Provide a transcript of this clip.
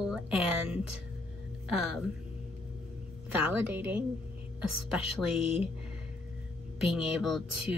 And validating, especially being able to